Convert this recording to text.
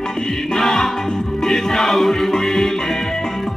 Hina hi hlawuriwile.